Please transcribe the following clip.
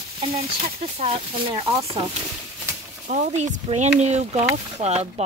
And then check this out from there also. All these brand new golf club